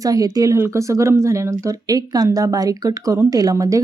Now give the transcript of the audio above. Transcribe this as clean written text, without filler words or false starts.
आहे. तेल हलकंसं गरम झाल्यानंतर एक कांदा बारीक कट करून तेलामध्ये.